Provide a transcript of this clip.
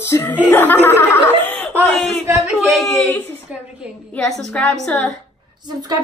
Subscribe to K Gang. Subscribe to K Gang. Yeah, subscribe to. Subscribe.